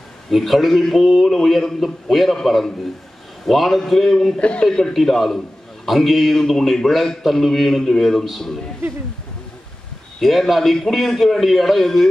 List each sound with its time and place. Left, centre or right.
0.3 s a man's voice: centre
4.4 s speech: left
4.6 s a man's voice: centre
4.9 s a man's voice: centre
10.2 s a man's voice: centre